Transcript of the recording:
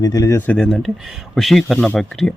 తెలియజేసేది ఏంటంటే వశీకరణ ప్రక్రియ.